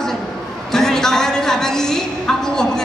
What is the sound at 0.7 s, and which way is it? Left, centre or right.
A woman's voice, centre.